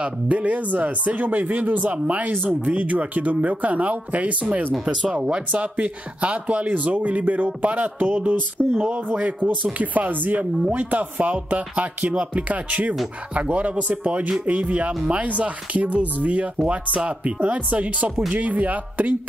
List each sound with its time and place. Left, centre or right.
0.0 s speech: right
2.3 s speech: right
2.7 s speech: right
4.8 s speech: right
5.5 s speech: right